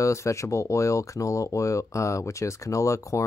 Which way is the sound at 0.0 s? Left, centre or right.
Left.